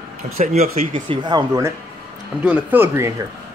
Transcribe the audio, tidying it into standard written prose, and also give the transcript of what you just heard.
I'm setting you up so you can see how I'm doing it. I'm doing the filigree in here.